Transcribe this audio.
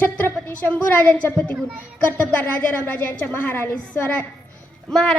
छत्रपती शंभूराजांच्या पतिगुण कर्तबगार राजाराम राजा यांच्या महाराणी स्वरा.